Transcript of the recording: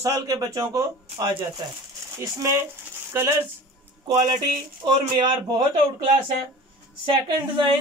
साल के बच्चों को आ जाता है। इसमें कलर्स, क्वालिटी और मेयार बहुत आउट क्लास हैं। Second design.